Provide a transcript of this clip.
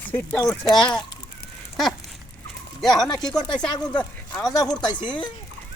সিটটা উঠছে। হ্যাঁ, দেখো না কি করতেছে, আগুন আওয়াজা ফুটতাইছি।